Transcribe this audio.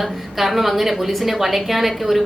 കാരണം അങ്ങനെ പോലീസിനെ വലയ്ക്കാനൊക്കെ ഒരു